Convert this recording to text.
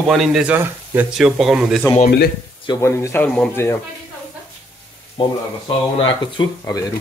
बनिँदैछ यहाँ, च्याउ पकाउनु हुँदैछ मम्मीले, च्याउ बनिँदैछ। अब मम्मी चाहिँ यहाँ मम्मीलाई अब सघाउन आएको छु। अब हेरौँ।